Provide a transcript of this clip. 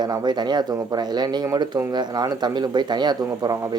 நான் போய் தனியாக தூங்க போகிறேன், இல்லை நீங்கள் மட்டும் தூங்க, நானும் தமிழும் போய் தனியாக தூங்க போகிறோம். அப்படி.